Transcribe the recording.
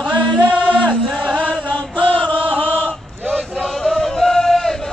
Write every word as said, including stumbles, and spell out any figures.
خيله تهل امطارها.